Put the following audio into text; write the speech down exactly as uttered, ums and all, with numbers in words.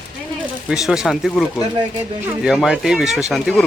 Vishwashanti Gurukul, M I T Vishwashanti Gurukul.